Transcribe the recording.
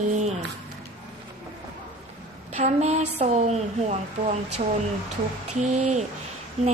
พระแม่ทรงห่วงปวงชนทุกที่